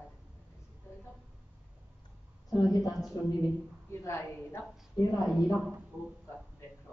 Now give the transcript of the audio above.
Käsitöitä. Sano hitaasti sun nimi. Iraida. Iraida. Lukka de.